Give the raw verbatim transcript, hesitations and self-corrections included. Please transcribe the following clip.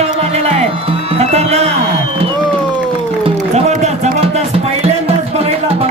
मारलेला आहे. खतरनाक, जबरदस्त, जबरदस्त. पहिल्यांदाच बघायला.